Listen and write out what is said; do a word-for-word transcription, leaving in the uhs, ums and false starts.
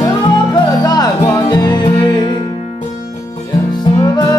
We're all gonna die one day. Yeah, some of us.